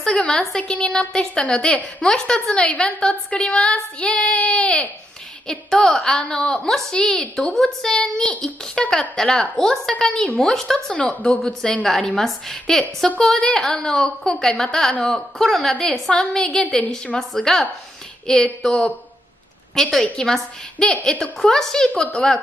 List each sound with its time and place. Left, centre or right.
0.0 s a woman's voice: centre
2.5 s female singing: left
5.5 s a woman's voice: centre
11.0 s female singing: left
12.2 s a woman's voice: centre
21.8 s female singing: left